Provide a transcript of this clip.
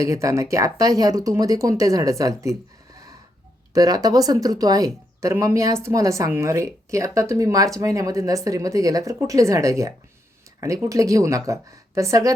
घेताना की आता ह्या ऋतूमध्ये कोणते झाडं चालतील. तर आता वसंत ऋतू आहे, तर मग मी आज तुम्हाला सांगणार आहे की आता तुम्ही मार्च महिन्यामध्ये नर्सरीमध्ये गेला तर कुठले झाडं घ्या आणि कुठले घेऊ नका. तर सगळ्यात